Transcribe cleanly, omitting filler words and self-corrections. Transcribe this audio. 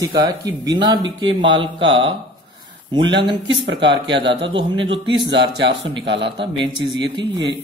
कहा कि बिना बिके माल का मूल्यांकन किस प्रकार किया जाता। जो हमने जो 30,400 निकाला था, मेन चीज ये थी, ये।